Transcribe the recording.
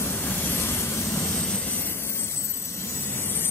(no speech)